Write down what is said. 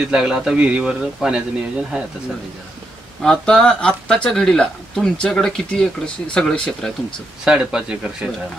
लागला. आता विहिरीवर पाण्याचं नियोजन आहे आता सध्या. आता आत्ताच्या घडीला तुमच्याकडे किती एकर सगळं क्षेत्र आहे तुमचं? 5.5 एकर क्षेत्र आहे.